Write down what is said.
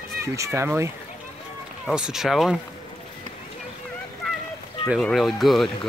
Huge family. Also traveling. Really, really good.